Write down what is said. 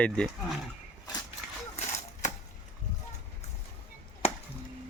ఇది.